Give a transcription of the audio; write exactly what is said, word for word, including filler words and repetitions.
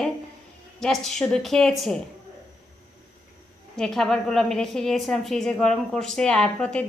Just শুধু খেয়েছে। যে খাবারগুলো আমি রেখে গিয়েছিলাম ফ্রিজে গরম করছে। আর প্রতি